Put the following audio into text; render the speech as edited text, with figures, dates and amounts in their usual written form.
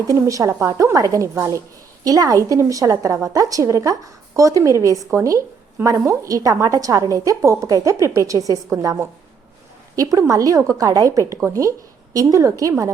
5 నిమిషాల పాటు మరగనివ్వాలి. ఇలా 5 నిమిషాల తర్వాత చివరిగా కొత్తిమీర వేసుకొని మనము ఈ టమాటా చారునైతే పోపుకైతే ప్రిపేర్ చేసేసుకుందాము. ఇప్పుడు మళ్ళీ ఒక కడాయి పెట్టుకొని ఇందులోకి మనం